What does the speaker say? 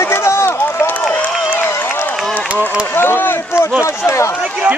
Pick it up! Look. Touchdown.